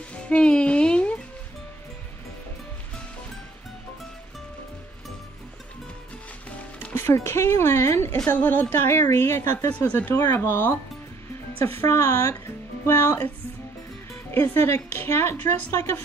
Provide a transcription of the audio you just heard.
Thing. For Kaylin is a little diary. I thought this was adorable. It's a frog. Well, is it a cat dressed like a